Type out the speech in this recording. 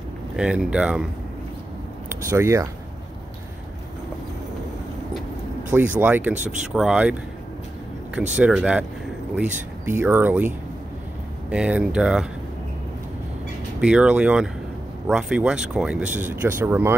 And so yeah, please like and subscribe. Consider that. At least be early, and be early on Roffie West coin. This is just a reminder.